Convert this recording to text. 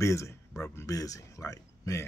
Busy, bro. I'm busy. Like, man.